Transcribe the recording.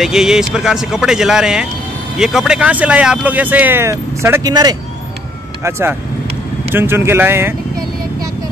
देखिए ये इस प्रकार से कपड़े जला रहे हैं। ये कपड़े कहाँ से लाए आप लोग, ऐसे सड़क किनारे? अच्छा, चुन चुन के लाए हैं।